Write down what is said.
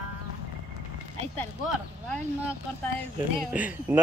Ahí está el gordo, ¿va? No va a cortar el video. No.